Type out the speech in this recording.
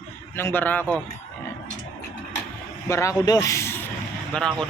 Ng Barako. Ayan. Barako Dos. Barako.